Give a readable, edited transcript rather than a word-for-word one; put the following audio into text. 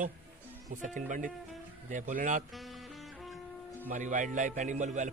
હું સચિન પંડિત, જય ભોલેનાથ. મારી wild life animal.